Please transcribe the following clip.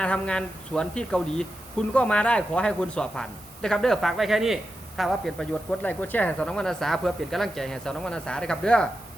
ทำงานสวนที่เกาหลี คุณก็มาได้ขอให้คุณสอบผ่านนะครับเด้อฝากไว้แค่นี้ ถ้าว่าเปลี่ยนประโยชน์กดไลค์กดแชร์ให้สาวน้องวรรณสาเพื่อเปลี่ยนกำลังใจให้สาวน้องวรรณสาด้วยครับเด้อ